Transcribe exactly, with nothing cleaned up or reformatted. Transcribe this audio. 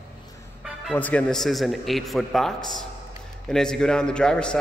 Once again, this is an eight foot box. And as you go down the driver's side,